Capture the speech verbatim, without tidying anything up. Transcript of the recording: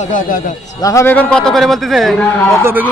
লাফা বেগুন কত করে বলতেছে? কত বেগুন?